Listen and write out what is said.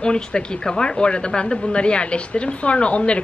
13 dakika var. O arada ben de bunları yerleştiririm. Sonra onları